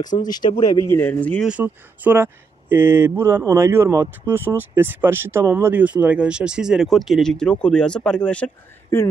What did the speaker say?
İşte buraya bilgilerinizi giriyorsunuz. Sonra buradan onaylıyorum tıklıyorsunuz ve siparişi tamamla diyorsunuz arkadaşlar. Sizlere kod gelecektir. O kodu yazıp arkadaşlar ürünü